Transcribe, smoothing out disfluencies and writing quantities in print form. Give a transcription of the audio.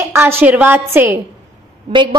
आशीर्वाद से। बिग।